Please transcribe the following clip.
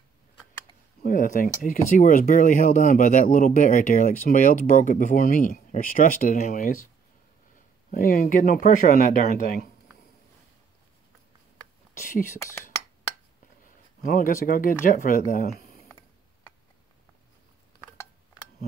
Look at that thing. You can see where it's barely held on by that little bit right there. Like somebody else broke it before me. Or stressed it anyways. I ain't even getting no pressure on that darn thing. Jesus. Well, I guess I gotta get jet for it then.